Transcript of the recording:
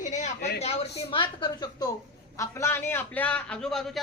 आपण त्यावरती मात करू शकतो. आपला आणि आपल्या आजूबाजूच्या.